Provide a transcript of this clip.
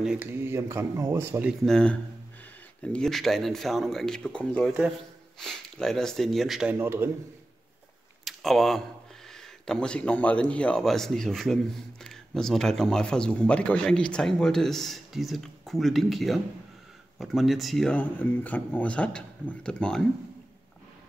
Ich liege hier im Krankenhaus, weil ich eine Nierensteinentfernung eigentlich bekommen sollte. Leider ist der Nierenstein noch drin. Aber da muss ich noch mal rein hier, aber ist nicht so schlimm. Müssen wir halt nochmal versuchen. Was ich euch eigentlich zeigen wollte, ist dieses coole Ding hier, was man jetzt hier im Krankenhaus hat. Macht das mal an.